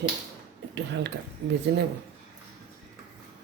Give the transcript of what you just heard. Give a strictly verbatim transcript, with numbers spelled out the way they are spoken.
একটু হালকা ভেজে নেব।